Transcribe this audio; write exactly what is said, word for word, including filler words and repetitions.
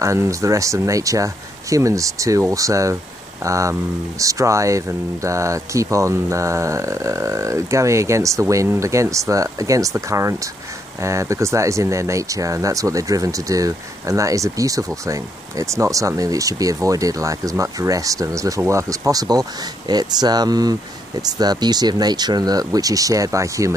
And the rest of nature. Humans too also um, strive and uh, keep on uh, going against the wind, against the against the current, uh, because that is in their nature and that's what they're driven to do, and that is a beautiful thing. It's not something that should be avoided, like as much rest and as little work as possible. It's um, it's the beauty of nature and the, which is shared by humans.